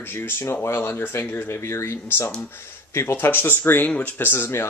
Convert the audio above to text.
Juice, you know, oil on your fingers, maybe you're eating something. People touch the screen, which pisses me off.